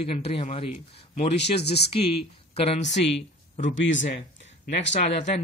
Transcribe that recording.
Country हमारी Mauritius, जिसकी currency rupees है। नेक्स्ट आ जाता है।